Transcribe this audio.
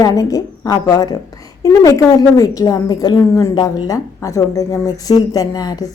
ആണെങ്കിൽ അപാരം. ഇന്ന് മിക്കവരുടെ വീട്ടിലും അമ്മിക്കലൊന്നും ഉണ്ടാവില്ല. അതുകൊണ്ട് ഞാൻ മിക്സിയിൽ തന്നെ.